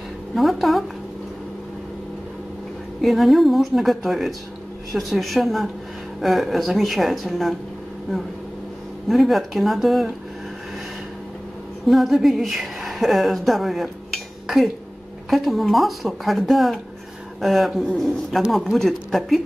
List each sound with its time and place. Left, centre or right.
0.3 s speech: centre
3.0 s speech: centre
9.1 s speech: centre
11.9 s speech: centre